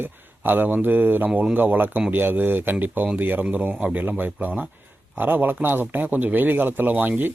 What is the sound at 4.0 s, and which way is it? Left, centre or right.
A man's voice, right.